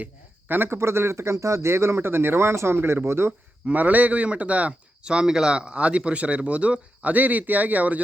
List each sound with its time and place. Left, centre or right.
0.0 s speech: right
3.7 s speech: right